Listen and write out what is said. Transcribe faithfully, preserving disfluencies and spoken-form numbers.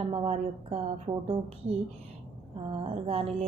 అమ్మవారి యొక్క ఫోటోకి కానీ.